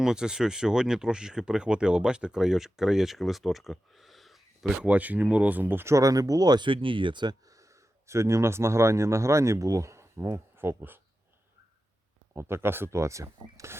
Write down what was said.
Це сьогодні трошечки прихватило. Бачите, краєчки листочка прихвачені морозом. Бо вчора не було, а сьогодні є. Це сьогодні в нас на грані було. Ну, фокус. От така ситуація.